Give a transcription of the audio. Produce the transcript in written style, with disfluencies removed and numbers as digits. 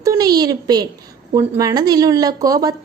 துணை இருப்பேன். உன் மனதிலுள்ள கோபத்தை